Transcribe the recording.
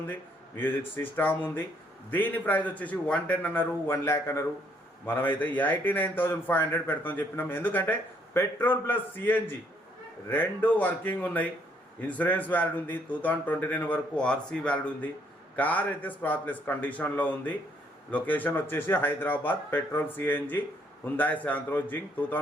ఉంది, music system ఉంది. దీని ప్రైస్ వచ్చేసి 110 అన్నారు, 1 ల్యాక్ అన్నారు. మనమైతే 89,500 పెడతాం చెప్పినాం. ఎందుకంటే petrol plus CNG రెండు వర్కింగ్ ఉన్నాయి. ఇన్సూరెన్స్ వ్యాలిడ్ ఉంది. 2029 వరకు ఆర్సీ వ్యాలిడ్ ఉంది. కార్ అయితే స్క్రాచ్లెస్ కండిషన్లో ఉంది. లొకేషన్ వచ్చేసి Hyderabad. Petrol CNG, Hyundai Santro Xing 2000.